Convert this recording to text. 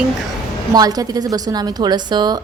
मॉलच्या तिथेच बसून आम्ही थोडंसं.